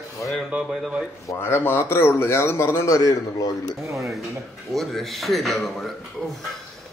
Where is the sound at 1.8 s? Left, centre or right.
Left.